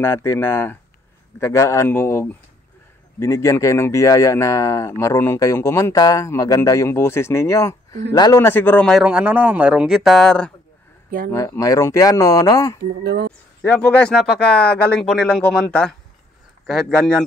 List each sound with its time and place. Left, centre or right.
0.0 s a man's voice: centre
13.0 s speech: right
13.6 s a man's voice: centre